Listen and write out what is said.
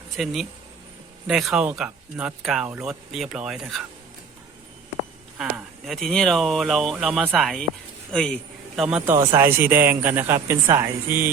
เส้นนี้ ได้เข้ากับน็อตกาวรถเรียบร้อยนะครับ เดี๋ยวทีนี้เรามาสาย เอ้ย เรามาต่อสายสีแดงกันนะครับ เป็นสายที่